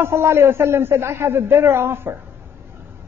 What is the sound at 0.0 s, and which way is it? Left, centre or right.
A woman's voice, right.